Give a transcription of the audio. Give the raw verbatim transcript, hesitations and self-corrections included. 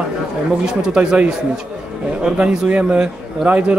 mogliśmy tutaj zaistnieć. Organizujemy rajdy.